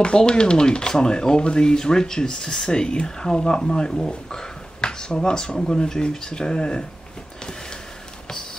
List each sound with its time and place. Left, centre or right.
0.0 s speech: left